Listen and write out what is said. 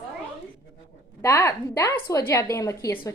Dá a sua diadema aqui, a sua.